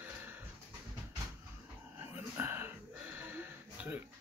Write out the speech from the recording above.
One, two.